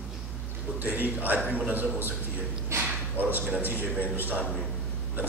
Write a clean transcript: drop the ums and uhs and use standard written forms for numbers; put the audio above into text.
वो तहरीक आज भी मुनज़्ज़म हो सकती है और उसके नतीजे में हिंदुस्तान में।